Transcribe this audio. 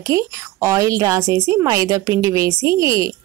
Oil రాసేసి మైదా పిండి వేసి.